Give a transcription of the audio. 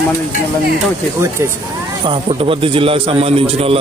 వచ్చేసి. పుట్టపర్తి జిల్లాకు సంబంధించిన.